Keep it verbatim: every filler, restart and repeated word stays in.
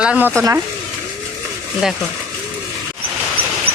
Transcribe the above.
বলার মতো না। দেখো।